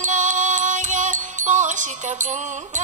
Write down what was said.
पोषितवृन्द।